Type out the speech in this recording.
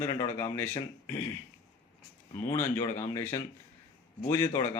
2ஓட combination, 3 5ஓட combination, 0தோட.